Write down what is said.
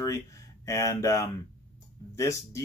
And this